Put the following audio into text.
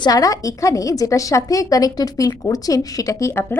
যারা এখানে যেটার সাথে কানেক্টেড ফিল করছেন সেটাকেই আপনারা।